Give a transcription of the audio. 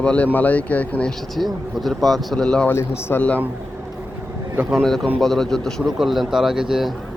বলে মালাইকা এখানে এসেছি। হুজুর পাক সাল্লাল্লাহু আলাইহি ওয়াসাল্লাম যখন এরকম বদরের যুদ্ধ শুরু করলেন, তার আগে যে